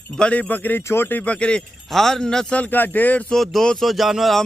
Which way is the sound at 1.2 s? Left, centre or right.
Left.